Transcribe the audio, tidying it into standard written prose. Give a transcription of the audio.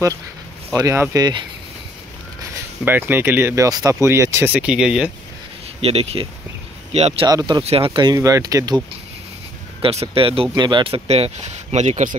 पर। और यहाँ पे बैठने के लिए व्यवस्था पूरी अच्छे से की गई है। ये देखिए कि आप चारों तरफ से यहाँ कहीं भी बैठ के धूप कर सकते हैं, धूप में बैठ सकते हैं, मज़े कर सकते हैं।